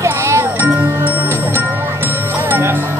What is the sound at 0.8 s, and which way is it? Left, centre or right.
Music, right.